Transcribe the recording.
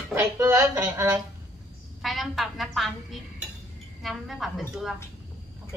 ใส่เกลือใส่อะไร ใช้น้ำปลา น้ำปลานิดๆ น้ำไม่ผัดใส่เกลือ